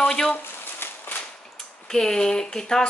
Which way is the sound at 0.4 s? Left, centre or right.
Left.